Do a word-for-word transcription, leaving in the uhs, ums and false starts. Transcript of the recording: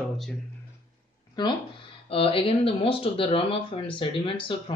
ରହୁଛି। ତେଣୁ again, the most of the runoff and sediments from.